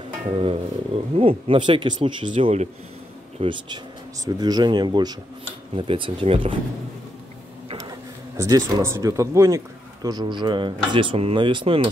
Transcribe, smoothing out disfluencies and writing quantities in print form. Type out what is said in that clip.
Ну, на всякий случай сделали, то есть с выдвижением больше на 5 сантиметров. Здесь у нас идет отбойник, тоже уже здесь он навесной, на